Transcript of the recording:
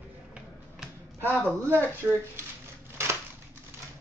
Pav Electric.